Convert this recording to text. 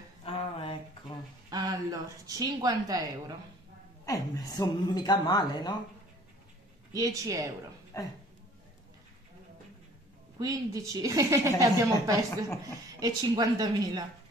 Ah, ecco. Allora, 50 euro. Sono mica male, no? 10 euro. 15 abbiamo perso e 50.000.